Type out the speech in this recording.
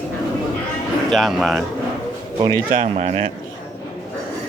จ้างมา พวกนี้จ้างมานะฮะ